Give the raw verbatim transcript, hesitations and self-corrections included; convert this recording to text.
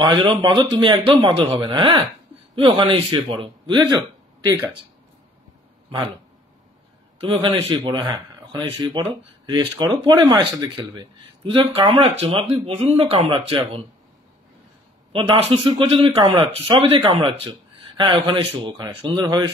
মা যেরকম বাঁদর, তুমি একদম বাঁদর হবে না। হ্যাঁ, তুমি ওখানেই শুয়ে পড়ো, বুঝেছো? ঠিক আছে, ভালো, তুমি ওখানে শুয়ে পড়ো। হ্যাঁ হ্যাঁ, ওখানে শুয়ে পড়ো, রেস্ট করো, পরে মায়ের সাথে খেলবে। তুমি তো কামড়াচ্ছ মা, তুমি প্রচন্ড কামড়াচ্ছ এখন। তোমার দাঁত সুরসুর করছো, তুমি কামড়াচ্ছ, সবেতেই কামড়াচ্ছ। হ্যাঁ, ওখানে শো, ওখানে সুন্দরভাবে।